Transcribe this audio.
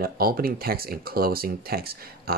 The opening text and closing text are